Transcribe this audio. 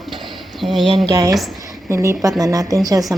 Ayan guys, nilipat na natin siya sa